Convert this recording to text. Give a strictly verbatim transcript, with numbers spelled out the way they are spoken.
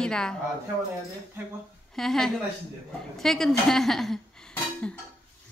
아, 퇴원해야 돼? 퇴근? 퇴근하신대요. 퇴근.